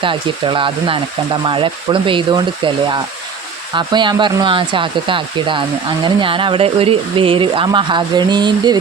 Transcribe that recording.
ആക്കിയിട്ടുള്ള, അത് നനക്കണ്ട, മഴ എപ്പോഴും പെയ്തുകൊണ്ട് നിൽക്കല്ലേ. അപ്പോൾ ഞാൻ പറഞ്ഞു ആ ചാക്കൊക്കെ ആക്കിയിടാന്ന്. അങ്ങനെ ഞാൻ അവിടെ ഒരു വേര്, ആ മഹാഗണീന്റെ.